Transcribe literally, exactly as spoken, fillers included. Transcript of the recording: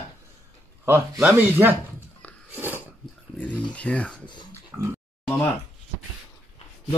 好，完美一天，美的一天。嗯，妈妈。